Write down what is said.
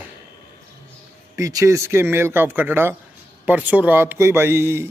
पीछे इसके मेल काफ कटड़ा। परसों रात को ही भाई।